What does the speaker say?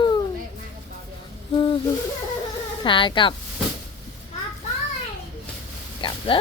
ขากลับ กลับเด้